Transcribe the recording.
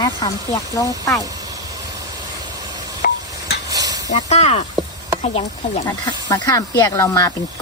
มะขามเปียกลงไป แล้วก็ขยำขยำ มะขามเปียกเรามาเป็น